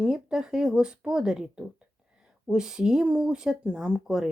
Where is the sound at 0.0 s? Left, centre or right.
Centre.